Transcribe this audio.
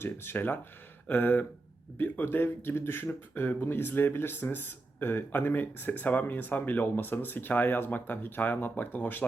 Şeyler. Bir ödev gibi düşünüp bunu izleyebilirsiniz. Anime seven bir insan bile olmasanız, hikaye yazmaktan, hikaye anlatmaktan hoşlan.